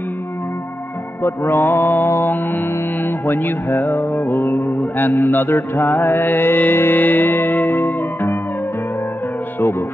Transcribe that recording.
But wrong when you held another tie. So.